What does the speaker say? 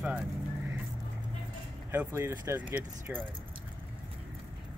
Fun. Hopefully this doesn't get destroyed.